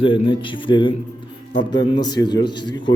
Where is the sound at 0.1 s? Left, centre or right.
Left.